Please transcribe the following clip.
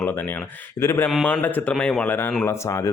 തന്നെയാണ്. ഇതൊരു ബ്രഹ്മാണ്ഡ ചിത്രമായി വളരാനുള്ള സാധ്യത.